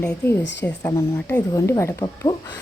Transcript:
అయితే యూజ్ చేస్తామన్నమాట. ఇదిగోండి వడపప్పు.